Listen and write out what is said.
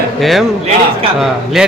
એમ, હા.